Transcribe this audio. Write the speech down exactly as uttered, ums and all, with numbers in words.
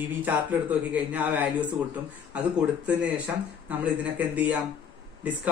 V ചാർട്ടിൽ എടുത്ത് നോക്കി കഴിഞ്ഞാൽ ആ വാല്യൂസ് കിട്ടും. അത് കൊടുത്തതിന് ശേഷം നമ്മൾ ഇതിനൊക്കെ എന്ത് ചെയ്യാം? ഡിസ്കൗണ്ട്.